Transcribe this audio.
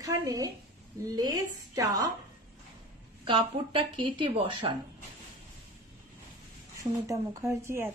এখানে লেসটা কাপড়টা কেটে বসানো। সুমিতা মুখার্জি।